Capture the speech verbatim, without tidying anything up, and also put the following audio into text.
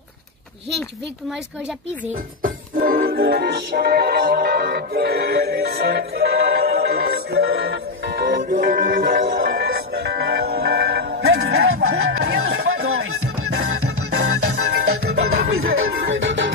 Gente, vem com nós que hoje é piseiro. Putaria dos paredões.